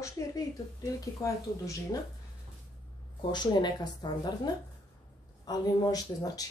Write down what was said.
Jer vidite otprilike koja je tu dužina. Košulja je neka standardna, ali vi možete, znači,